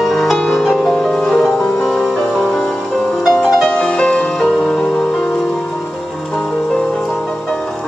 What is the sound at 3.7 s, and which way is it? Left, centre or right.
Music, centre.